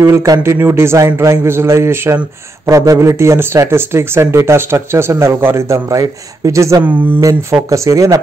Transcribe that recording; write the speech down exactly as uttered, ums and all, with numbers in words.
You will continue design, drawing, visualization, probability and statistics and data structures and algorithm, right, which is the main focus area. And